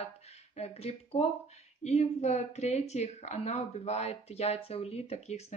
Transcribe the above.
От грибков. И в-третьих, она убивает яйца улиток, их.